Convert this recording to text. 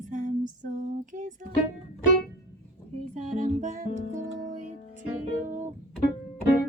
삶 속에서 그 사랑받고 있지요.